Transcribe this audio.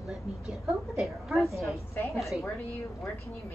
Let me get over there, are they? That's what I'm saying. Let's see. Where can you